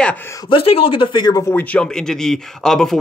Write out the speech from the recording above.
Yeah, let's take a look at the figure before we jump into the